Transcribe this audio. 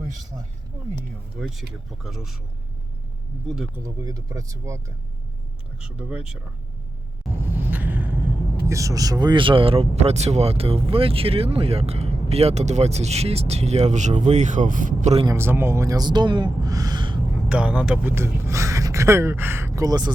Вийшла. Ну і ввечері покажу, що буде, коли вийду працювати. Так що до вечора. І що ж, виїжджаю працювати ввечері, ну як, 5:26, я вже виїхав, прийняв замовлення з дому. Да, треба буде колеса.